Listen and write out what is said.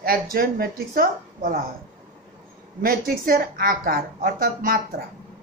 Adjoint ম্যাট্রিক্সও বলা হয়। ম্যাট্রিক্সের আকার অর্থাৎ মাত্রা।